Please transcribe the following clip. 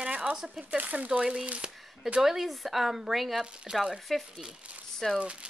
And I also picked up some doilies. The doilies ring up $1.50. So